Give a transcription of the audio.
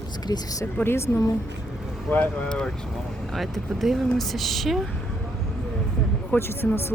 Скрізь все по-різному. Давайте подивимося ще. Хочеться.